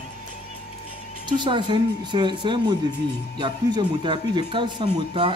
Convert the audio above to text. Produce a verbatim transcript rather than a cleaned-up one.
Tout ça, c'est un, c'est, c'est un mode de vie. Il y a plusieurs motards, plus de quatre cents motards.